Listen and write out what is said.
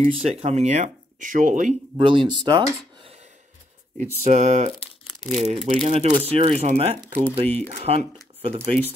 New set coming out shortly, Brilliant Stars. It's yeah, we're going to do a series on that called The Hunt for the